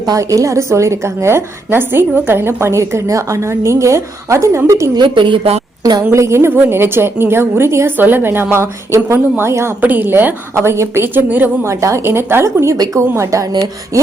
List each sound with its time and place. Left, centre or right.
0.0 s a woman's voice: right
4.9 s a woman's voice: right
6.1 s a woman's voice: right
9.8 s a woman's voice: right
11.6 s a woman's voice: right
12.7 s speech: right
13.1 s a woman's voice: right